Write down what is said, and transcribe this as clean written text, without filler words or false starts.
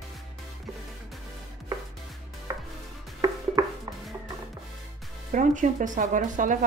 Prontinho, pessoal, agora é só levar